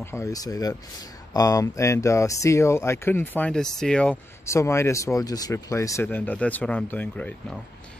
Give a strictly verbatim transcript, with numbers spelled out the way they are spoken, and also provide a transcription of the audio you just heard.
How you say that. Um, and uh, seal, I couldn't find a seal, so might as well just replace it, and uh, that's what I'm doing right now.